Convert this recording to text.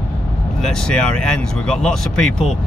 Let's see how it ends. We've got lots of people.